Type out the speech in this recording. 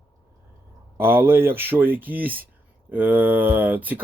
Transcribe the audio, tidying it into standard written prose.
Але якщо якісь цікаві